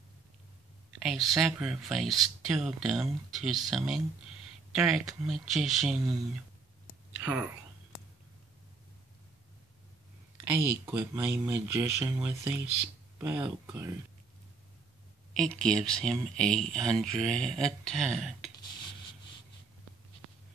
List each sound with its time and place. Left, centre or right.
1.0 s speech: centre
10.9 s speech: centre
15.3 s speech: centre